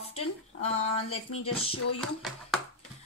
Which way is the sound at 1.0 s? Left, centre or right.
Left.